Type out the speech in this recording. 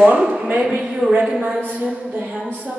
Maybe you recognize him, the handsome.